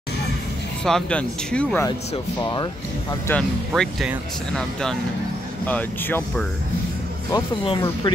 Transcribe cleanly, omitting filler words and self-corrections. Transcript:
So I've done two rides so far. I've done Breakdance and I've done Jumper. Both of them are pretty